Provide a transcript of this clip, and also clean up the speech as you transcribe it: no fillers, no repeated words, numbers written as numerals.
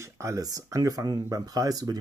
Alles. Angefangen beim Preis über die